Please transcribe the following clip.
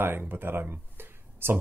But that I'm